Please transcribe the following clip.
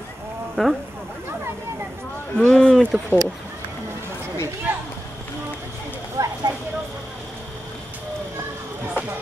Ó. Muito fofo.